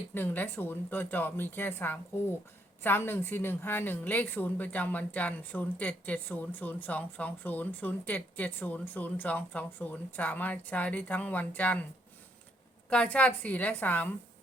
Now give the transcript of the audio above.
1 และ 0 ตัวเจาะมีแค่ 3 คู่ 31 41 51 เลข 0 ประจำวันจันทร์ 0770 0220 0770 0220 สามารถใช้ได้ทั้งวันจันทร์ กาชาด 4 และ 3